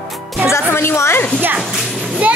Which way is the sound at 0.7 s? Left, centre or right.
Left.